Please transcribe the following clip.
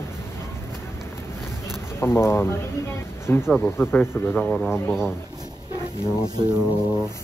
한번 진짜 노스페이스 매장으로 한번. 안녕하세요.